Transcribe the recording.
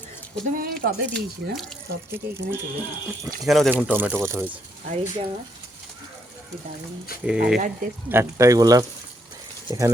প্রথমে আমি টবে দিয়েছিলাম, টব থেকে এখানে তুলে দিয়েছি। এখানেও দেখুন টমেটো কত হয়েছে। আর এই যে আমার কি দারুণ কালার দেখুন। একটাই গোলাপ এখানে।